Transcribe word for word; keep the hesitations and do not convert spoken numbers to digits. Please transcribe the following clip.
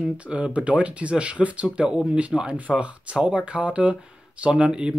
Äh, bedeutet dieser Schriftzug da oben nicht nur einfach Zauberkarte, sondern eben